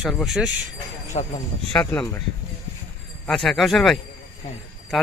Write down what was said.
সর্বশেষ 7 নম্বর। 7 নম্বর। আচ্ছা কাউসার ভাই। হ্যাঁ।